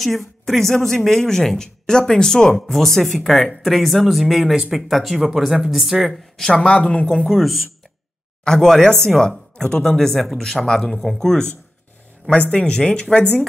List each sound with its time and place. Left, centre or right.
0.0 s a woman's voice: centre
2.6 s speech: centre
6.5 s speech: centre
7.2 s a woman's voice: centre
12.3 s speech: left